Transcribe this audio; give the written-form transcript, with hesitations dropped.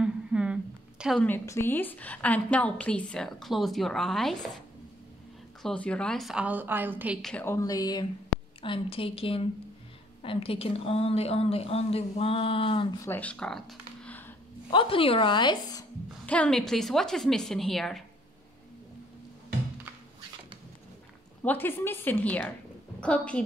Tell me, please. And now, please close your eyes. Close your eyes. I'll take only. I'm taking only one flashcard. Open your eyes. Tell me, please, what is missing here? What is missing here? Copy.